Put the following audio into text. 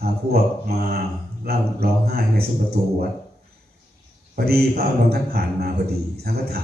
พาพวกมาเล่าร้องไห้ในซุ้มประตูวัด พอดีพระอานนท์ท่านผ่านมาพอดีท่านก็ถาม